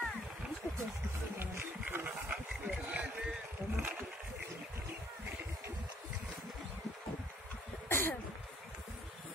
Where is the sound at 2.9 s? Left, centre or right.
Right.